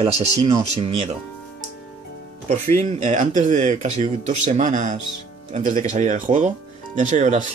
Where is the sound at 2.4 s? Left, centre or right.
Right.